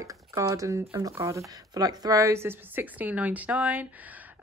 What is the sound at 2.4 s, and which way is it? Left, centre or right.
A woman's voice, right.